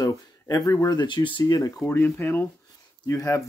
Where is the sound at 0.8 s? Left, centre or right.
Left.